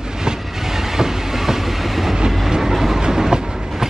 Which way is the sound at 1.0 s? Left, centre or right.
Centre.